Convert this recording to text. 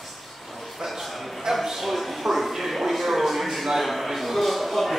That's absolute proof we originated from England.